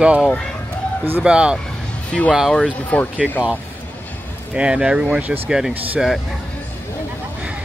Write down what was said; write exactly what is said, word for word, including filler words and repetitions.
So this is about a few hours before kickoff, and everyone's just getting set.